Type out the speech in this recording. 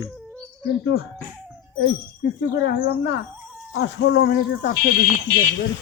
কিন্তু এই কিছু করে আসলাম না, আর 16 মিনিটে তার চেয়ে বেশি ঠিক আছে।